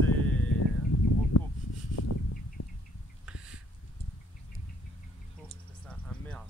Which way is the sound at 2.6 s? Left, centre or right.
Left.